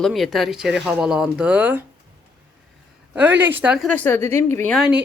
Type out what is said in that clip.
Yeter, içeri havalandı. Öyle işte arkadaşlar, dediğim gibi yani.